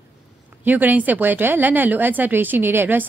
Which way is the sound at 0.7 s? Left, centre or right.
Right.